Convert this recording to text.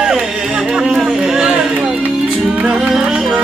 Tonight.